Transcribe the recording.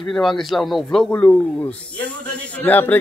Bine v-am găsit la un nou vlogulus. Ne-a